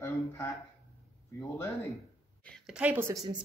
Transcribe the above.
Own pack for your learning. The tables have